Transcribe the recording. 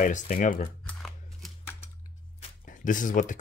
Quietest thing ever. This is what the